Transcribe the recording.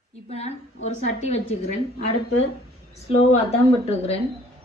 இப்போ நான் ஒரு சட்டி வச்சுக்கிறேன். அடுப்பு ஸ்லோவாக தான் விட்டுருக்கிறேன்.